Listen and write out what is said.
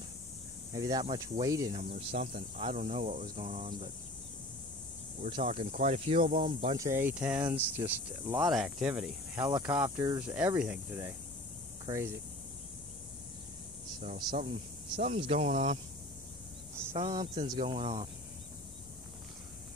Maybe that much weight in them or something. I don't know what was going on, but we're talking quite a few of them, bunch of A-10s, just a lot of activity. Helicopters, everything today. Crazy. So something's going on. Something's going on.